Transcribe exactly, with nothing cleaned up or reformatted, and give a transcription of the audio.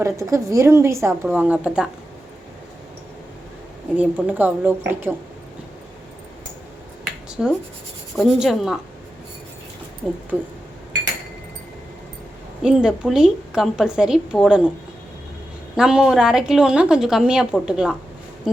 சாப்பிட்றதுக்கு விரும்பி சாப்பிடுவாங்க. அப்போ தான் இது என் பொண்ணுக்கு அவ்வளோ பிடிக்கும். ஸோ கொஞ்சமாக உப்பு, இந்த புளி கம்பல்சரி போடணும். நம்ம ஒரு அரை கிலோன்னா கொஞ்சம் கம்மியாக போட்டுக்கலாம்.